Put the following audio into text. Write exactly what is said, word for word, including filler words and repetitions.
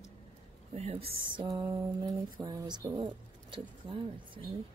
We have so many flowers. Go up to the flowers, Sally.